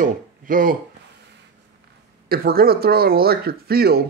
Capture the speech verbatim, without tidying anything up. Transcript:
So if we're gonna throw an electric field,